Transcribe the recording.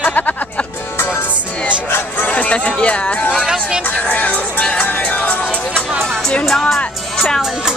Yeah. Do not challenge.